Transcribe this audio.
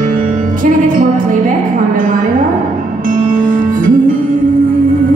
Can I get more playback on the monitor?